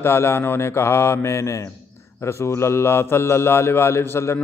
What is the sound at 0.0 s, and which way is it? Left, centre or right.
A man's voice, left.